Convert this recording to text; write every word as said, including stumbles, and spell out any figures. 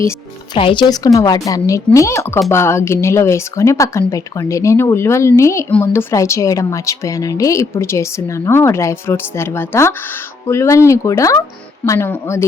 Fry చేసుకున్న వాటి అన్నిటినీ ఒక బా గిన్నెలో వేసుకొని పక్కన పెట్టుకోండి. నేను ఉలువల్ని ముందు ఫ్రై చేయడం మర్చిపోయానండి, ఇప్పుడు చేస్తున్నాను. డ్రై ఫ్రూట్స్ తర్వాత ఉలువల్ని కూడా మనం.